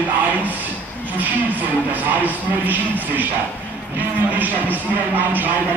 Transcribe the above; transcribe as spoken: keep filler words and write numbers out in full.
Eins zu Schiedsrichter, das heißt nur die Schiedsrichter. Linienrichter bis Ehrenmann, Schreiber.